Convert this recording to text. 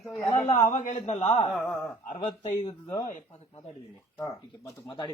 ಅಲ್ಲ, ಅವಾಗ ಹೇಳಿದ್ನಲ್ಲ, 65 70ಕ್ಕೆ ಮಾತಾಡಿದೀನಿ. ಈಗ 70ಕ್ಕೆ ಮಾತಾಡಿ.